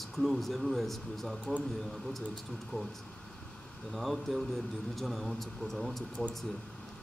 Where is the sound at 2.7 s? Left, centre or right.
Left.